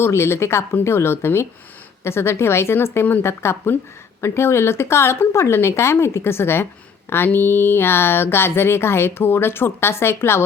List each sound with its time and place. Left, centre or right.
0.0 s speech: left